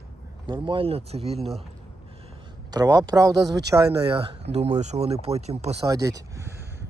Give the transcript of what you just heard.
Нормально, цивільно. Трава, правда, звичайна, я думаю, що вони потім посадять.